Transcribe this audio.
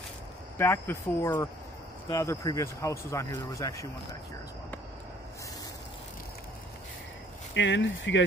Back before the other previous house was on here, there was actually one back here as well. And if you guys